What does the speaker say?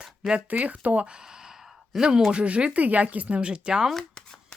Для тих, хто не може жити якісним життям.